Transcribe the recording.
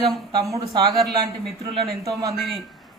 తమ్ముడు సాగర్ లాంటి మిత్రులను ఎంతోమందిని.